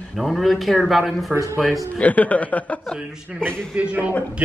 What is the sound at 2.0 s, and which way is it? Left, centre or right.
Speech, left.